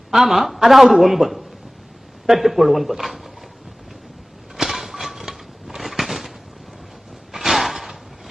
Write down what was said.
ஆமா. அதாவது 9. பெற்றுக்கொள் 9.